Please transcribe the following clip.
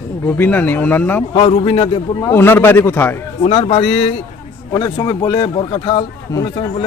রবিনা নেই, ওনার নাম? হ্যাঁ, রুবিনা দেববর্মা। ওনার বাড়ি কোথায়? ওনার বাড়ি অনেক সময় বলে বরকাঠাল, অনেক সময় বলে।